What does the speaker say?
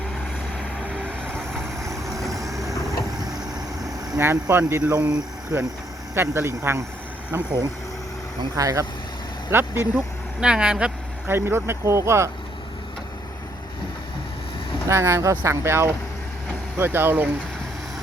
งานป้อนดินลงเขื่อนกั้นตลิ่งพังน้ำโขง หนองคายครับ รับดินทุกหน้างานครับ ใครมีรถแมคโครก็ หน้างานก็สั่งไปเอา เพื่อจะเอาลง